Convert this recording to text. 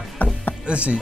እሺ።